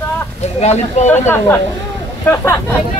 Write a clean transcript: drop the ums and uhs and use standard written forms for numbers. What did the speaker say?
Nagagalit po ako.